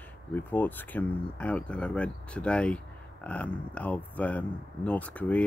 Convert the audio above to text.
Reports come out that I read today of North Korea.